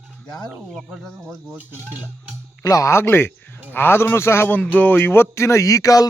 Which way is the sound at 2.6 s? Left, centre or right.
Left.